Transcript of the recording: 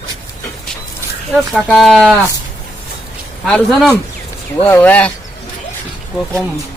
એ કાકા, સારું છે ને આમ? ઓવે ઓવે. કોઈ કોમ.